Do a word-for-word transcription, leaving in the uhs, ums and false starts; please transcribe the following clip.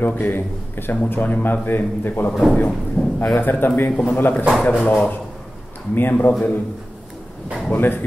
Que, que sean muchos años más de, de colaboración. Agradecer también, como no, la presencia de los miembros del Colegio.